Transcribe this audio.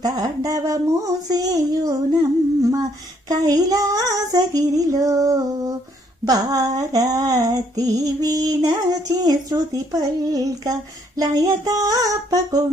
తాండవము చేయునమ్మ కైలాసగిరిలో. భారతి వీణ చే శృతి పల్క లయతాపకుండా.